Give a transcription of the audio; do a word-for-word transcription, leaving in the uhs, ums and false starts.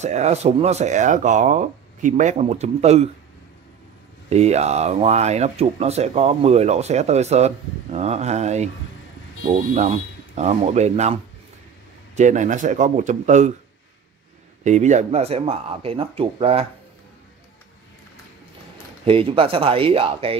Sẽ súng nó sẽ có kim bét là một chấm tư. Thì ở ngoài nắp chụp nó sẽ có mười lỗ xé tơi sơn. Đó, hai, bốn, năm. Đó, mỗi bên năm. Trên này nó sẽ có một chấm tư. Thì bây giờ chúng ta sẽ mở cái nắp chụp ra. Thì chúng ta sẽ thấy ở cái